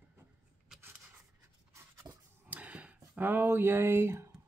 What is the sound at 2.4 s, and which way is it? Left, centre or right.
Speech, centre.